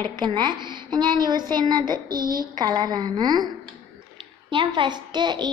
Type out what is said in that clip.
എടുക്കുന്നത്. ഞാൻ യൂസ് ചെയ്യുന്നത് ഈ കളറാണ്. ഞാൻ ഫസ്റ്റ് ഈ